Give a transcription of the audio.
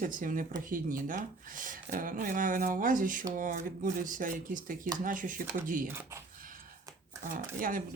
Місяців непрохідні. Да? Ну, я маю на увазі, що відбудуться якісь такі значущі події. Я не буду.